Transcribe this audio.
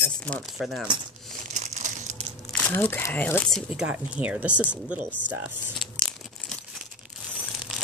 This month for them. Okay, let's see what we got in here. This is little stuff.